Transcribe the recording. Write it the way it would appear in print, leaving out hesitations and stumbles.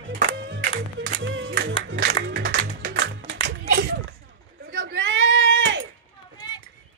Here we go, Gray!